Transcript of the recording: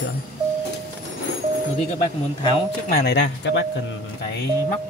Đầu tiên các bác muốn tháo chiếc màn này ra, các bác cần cái móc.